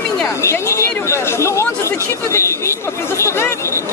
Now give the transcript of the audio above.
Меня. Я не верю в это. Но он же зачитывает эти письма, предоставляет.